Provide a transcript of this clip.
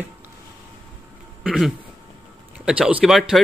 अच्छा, उसके बाद थर्ड।